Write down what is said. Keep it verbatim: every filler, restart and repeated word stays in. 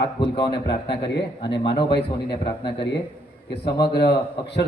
સાત ભૂલકાઓને પ્રાર્થના કરીએ અને માનવભાઈ સોનીને પ્રાર્થના કરીએ કે સમગ્ર અક્ષર.